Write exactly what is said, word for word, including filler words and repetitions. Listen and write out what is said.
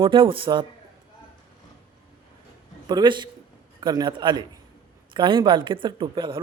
मोठ्या उत्साहात प्रवेश करण्यात आले. काही बालके तर टोप्या घालून.